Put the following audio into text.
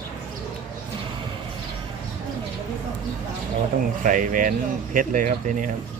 เราต้องใส่แหวนเพชรเลยครับทีนี้ครับ